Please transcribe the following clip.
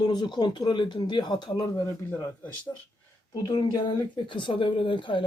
Kontrol edin diye hatalar verebilir arkadaşlar. Bu durum genellikle kısa devreden kaynaklanır.